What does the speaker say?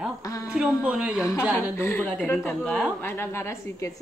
트롬본을 연주하는 농부가 되는 건가요? 말할 수 있겠죠.